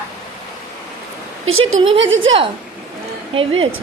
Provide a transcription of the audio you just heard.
পিসি, তুমি ভেজেছ? হেভি হয়েছে।